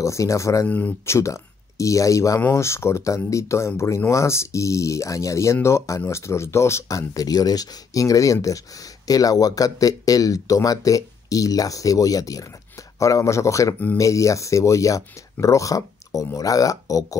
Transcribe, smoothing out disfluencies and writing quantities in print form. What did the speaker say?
Cocina franchuta. Y ahí vamos cortandito en brunoise y añadiendo a nuestros dos anteriores ingredientes, el aguacate, el tomate y la cebolla tierna. Ahora vamos a coger media cebolla roja o morada o